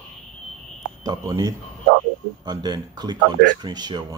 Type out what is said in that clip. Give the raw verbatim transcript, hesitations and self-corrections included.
Tap on it and then click on the screen share one.